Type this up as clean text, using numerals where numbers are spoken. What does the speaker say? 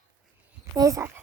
Neyse.